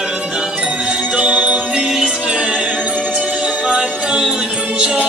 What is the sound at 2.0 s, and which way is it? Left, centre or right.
Music, right.